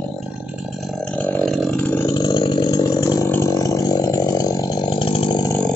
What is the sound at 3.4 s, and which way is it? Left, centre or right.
Chainsaw, left.